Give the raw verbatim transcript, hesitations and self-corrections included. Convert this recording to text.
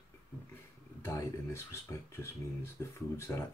Diet in this respect just means the foods that are